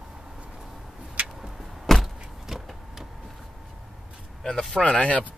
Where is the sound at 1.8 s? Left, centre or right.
Centre.